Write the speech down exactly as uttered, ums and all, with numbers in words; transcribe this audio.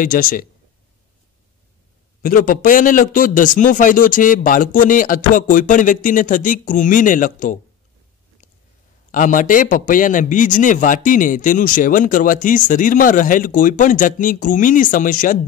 જશે. મિત્રો, પપૈયાને લગતો દસમો ફાયદો છે બાળકોને અથવા કોઈપણ વ્યક્તિને થતી કૃમિને લગતો. આ માટે પપૈયાના બીજને વાટીને તેનું સેવન કરવાથી શરીરમાં રહેલ કોઈપણ જાતની કૃમિની સમસ્યા